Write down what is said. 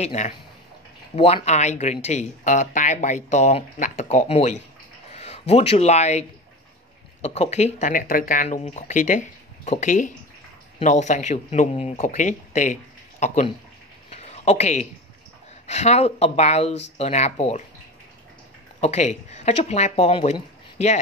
ណា One ice green tea តែបៃតងដាក់ទឹកកកមួយ។ Would you like a cookie? តើអ្នកត្រូវការនំ cookie ទេ? Cookie? No, thank you. នំ cookie ទេអរគុណ។ Okay, how about an apple? Okay ហើយចុះផ្លែប៉ោមវិញ?